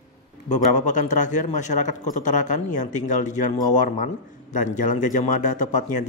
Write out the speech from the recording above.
Beberapa pekan terakhir, masyarakat Kota Tarakan yang tinggal di Jalan Mulawarman dan Jalan Gajah Mada, tepatnya di